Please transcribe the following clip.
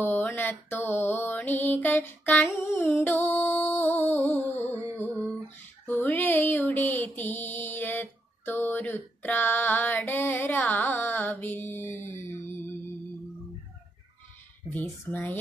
ഓണത്തോണികൾ കണ്ടു. പുഴയുടെ തീരത്തൊരുത്രാടരാവിൽ വിസ്മയ.